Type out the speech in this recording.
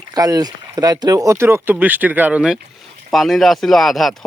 কাল রাত্রে অতিরিক্ত বৃষ্টির কারণে পানিটা ছিল আধাত।